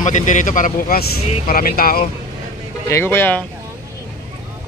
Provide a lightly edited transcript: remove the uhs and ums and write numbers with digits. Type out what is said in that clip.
Matindi rito para bukas. Maraming tao. Kaya kuya.